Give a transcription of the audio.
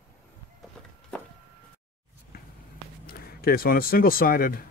Okay, so on a single-sided